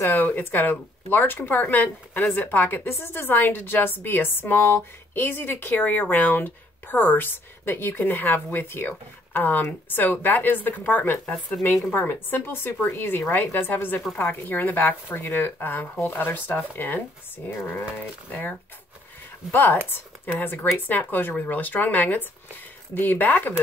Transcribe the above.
So it's got a large compartment and a zip pocket. This is designed to just be a small, easy to carry around purse that you can have with you. So that is the compartment. That's the main compartment. Simple, super easy, right? It does have a zipper pocket here in the back for you to hold other stuff in. See right there. But it has a great snap closure with really strong magnets. The back of